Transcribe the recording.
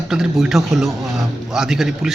আপনাদের বৈঠক হলো, আধিকারিক পুলিশ।